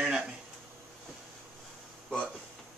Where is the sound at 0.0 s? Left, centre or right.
Centre.